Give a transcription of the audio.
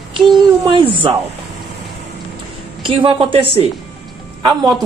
Pouquinho mais alto. O que vai acontecer? A moto